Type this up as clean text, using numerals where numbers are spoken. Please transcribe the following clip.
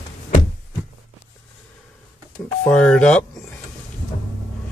Fire it up.